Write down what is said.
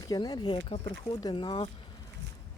Енергія, яка приходить на.